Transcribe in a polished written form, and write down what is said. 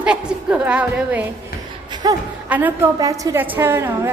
To go out the way. I not go back to the tunnel.